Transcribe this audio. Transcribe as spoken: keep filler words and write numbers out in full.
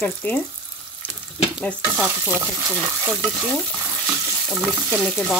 करते हैं। मैं इसके साथ थोड़ा सा इसको मिक्स कर देती हूँ और मिक्स करने के बाद।